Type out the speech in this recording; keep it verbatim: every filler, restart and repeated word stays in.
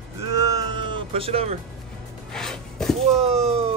Uh, push it over. Whoa!